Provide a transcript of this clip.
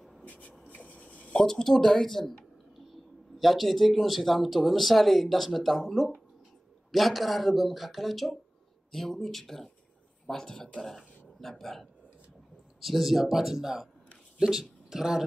ኮትኩቶ ዳዊትን ያችን የቴቄውን ሴት አምጥቶ በምሳሌ እንዳስመጣ ሁሉ ቢያቀራርብ በመካከላቸው ይሄ ሁሉ ችግር ባልተፈጠረ ነበር። ስለዚህ አባትና ልጅ ተራር።